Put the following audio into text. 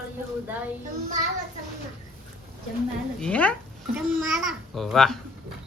હે? વાહ.